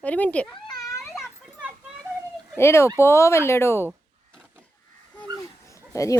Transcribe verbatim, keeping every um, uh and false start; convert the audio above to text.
ഒരു മിനിറ്റ്. ഏടോ, പോവല്ലേടോ. അയ്യോ.